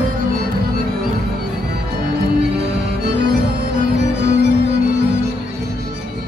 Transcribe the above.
(no speech)